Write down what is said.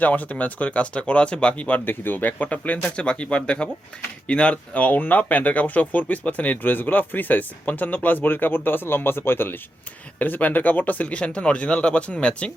আমার সাথে ম্যাচ করে কাজটা করা আছে। বাকি পার্ট দেখিয়ে দেবো। ব্যাক পার্টটা প্লেন থাকছে, বাকি পার্ট দেখাবো। ইনার, ওড়না, প্যান্টের কাপড় সহ 4 পিস পাচ্ছেন এই ড্রেসগুলো। Free size, 55 plus বডির কাপড় দেওয়া আছে, লম্বা আছে 45। এটা হচ্ছে প্যান্টের কাপড়টা, সিল্কি শ্যান্টেন অরিজিনালটা পাচ্ছেন ম্যাচিং।